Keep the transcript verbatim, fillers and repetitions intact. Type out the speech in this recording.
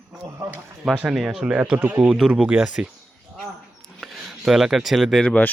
বাসা নিয়ে আসলে এতটুকু দুর্ভোগে আছি। তো এলাকার ছেলেদের বা।